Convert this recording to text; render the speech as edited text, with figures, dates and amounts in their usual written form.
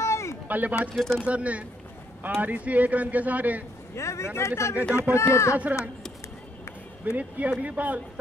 बल्लेबाज कीर्तन सर ने, और इसी एक रन के सहारे रनों की संख्या जा पहुंची है 10 रन। विनीत की अगली बॉल।